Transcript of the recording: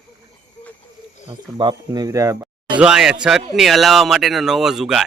બાપુને. જો અહીંયા ચટણી હલાવવા માટેનો નવો જુગાડ.